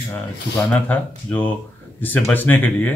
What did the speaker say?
चुकाना था, जो जिससे बचने के लिए।